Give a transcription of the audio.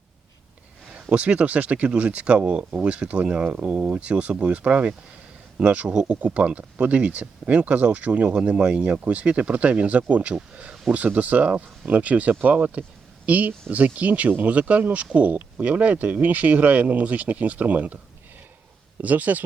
Освіта все ж таки дуже цікаво висвітлена у цій особовій справі нашого окупанта. Подивіться, він вказав, що у нього немає ніякої освіти, проте він закінчив курси ДОСААФ, навчився плавати і закінчив музикальну школу. Уявляєте, він ще й грає на музичних інструментах. За все.